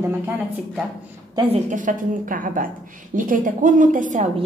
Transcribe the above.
عندما كانت 6 تنزل كفة المكعبات لكي تكون متساوية.